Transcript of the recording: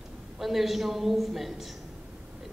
When there's no movement.